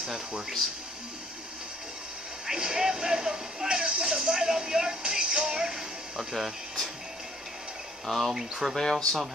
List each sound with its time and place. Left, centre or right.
2.4 s speech: centre
6.3 s speech: centre
8.1 s speech: centre
8.4 s speech: centre
8.7 s speech: centre